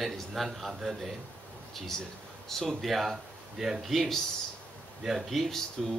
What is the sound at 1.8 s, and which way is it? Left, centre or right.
Speech, centre.